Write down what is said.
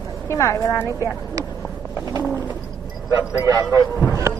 ที่หมายเวลานี้เปลี่ยน กับสยามนนท์